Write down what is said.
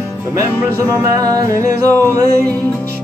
Remembrance of a man in his old age.